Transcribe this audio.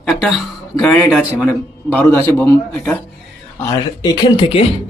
একটা গ্রেনেড আছে, মানে বারুদ আছে, বোম এটা। আর এখান থেকে।